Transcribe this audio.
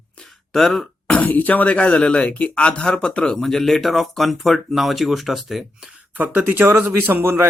तर हिच्यामध्ये काय झालेलं आहे की आधारपत्र म्हणजे letter of comfort नावाची गोष्ट असते, फक्त तिच्यावरच विसंबून राहिलं.